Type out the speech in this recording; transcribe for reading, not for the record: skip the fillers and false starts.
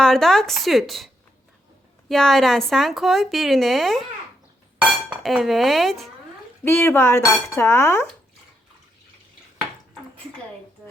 Bardak süt. Yaren sen koy birini. Evet. Bir bardakta. Koydum.